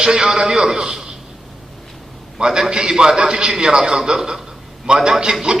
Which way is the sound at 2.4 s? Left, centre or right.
Centre.